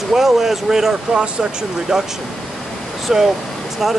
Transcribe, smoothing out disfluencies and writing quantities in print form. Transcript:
As well as radar cross-section reduction. So it's not a